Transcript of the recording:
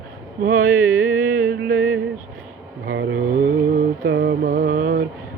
ভয়ের লেশ। ভারত আমার।